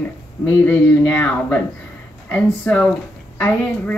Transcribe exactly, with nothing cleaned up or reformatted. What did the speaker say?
Maybe they do now, but, and so I didn't really.